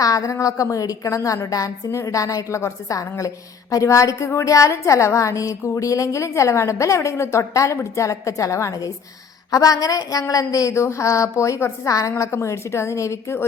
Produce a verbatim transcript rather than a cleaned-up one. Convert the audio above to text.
സാധനങ്ങളൊക്കെ മേടിക്കണം എന്ന് പറഞ്ഞു. ഡാൻസിന് ഇടാനായിട്ടുള്ള കുറച്ച് സാധനങ്ങൾ. പരിപാടിക്ക് കൂടിയാലും ചിലവാണ്, കൂടിയില്ലെങ്കിലും ചിലവാണ്, ഇബലെ എവിടെയെങ്കിലും തൊട്ടാലും പിടിച്ചാലൊക്കെ ചിലവാണ് ഗൈസ്. അപ്പോൾ അങ്ങനെ ഞങ്ങൾ എന്ത് ചെയ്തു, പോയി കുറച്ച് സാധനങ്ങളൊക്കെ മേടിച്ചിട്ട് വന്ന്. നെവിക്ക്.